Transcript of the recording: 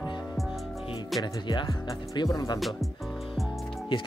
Y qué necesidad, hace frío pero no tanto. Y es que